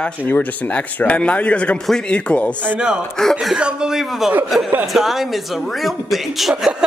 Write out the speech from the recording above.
And you were just an extra. And now you guys are complete equals. I know. It's unbelievable. Time is a real bitch.